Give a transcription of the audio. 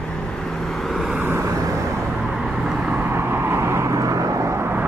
(no speech)